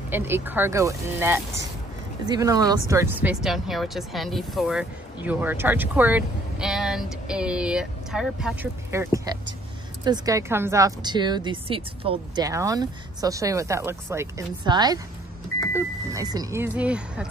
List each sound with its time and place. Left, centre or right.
0.1 s a woman's voice: centre